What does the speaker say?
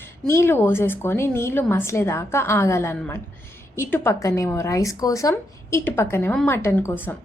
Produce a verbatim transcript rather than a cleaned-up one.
నీళ్ళు పోసేసుకొని నీళ్ళు మసలేదాకా ఆగాలన్నమాట. ఇటు పక్కనేమో రైస్ కోసం, ఇటు పక్కనేమో మటన్ కోసం.